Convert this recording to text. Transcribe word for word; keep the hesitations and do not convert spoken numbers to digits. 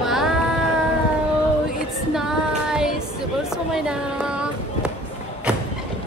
Wow, it's nice. जोबोर समायना।